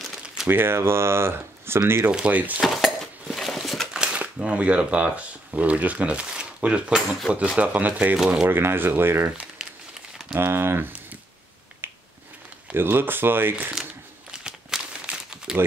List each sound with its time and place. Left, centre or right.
0.2 s a sound: centre
0.5 s speech: right
2.0 s speech: centre
2.6 s a sound: centre
3.9 s speech: centre
8.2 s speech: centre
8.5 s speech: right
9.6 s crumpling: centre
10.3 s speech: right
11.8 s finger snapping: right
12.7 s speech: right
14.4 s crumpling: centre